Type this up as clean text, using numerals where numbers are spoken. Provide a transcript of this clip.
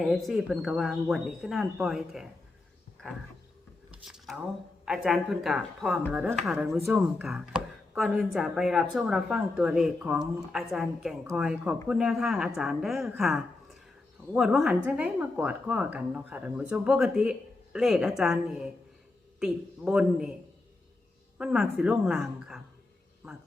FC เพิ่นก็ว่างวดนี้คือนานปล่อยแท้ค่ะ เอาอาจารย์เพิ่นก็พร้อมแล้วเด้อค่ะท่านผู้ชมค่ะ ก่อนอื่นจะไปรับชมรับฟังตัวเลขของอาจารย์แก่งคอยขอบคุณแนวทางอาจารย์เด้อค่ะ งวดว่าหันจังได้มากอดข้อกันเนาะค่ะท่านผู้ชมปกติเลขอาจารย์นี่ ติดบนนี่ มันมักสิลงล่างค่ะ มัก